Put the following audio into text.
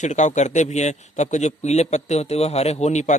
छिड़काव करते भी हैं तो आपके जो पीले पत्ते होते हैं वह हरे हो नहीं पाते।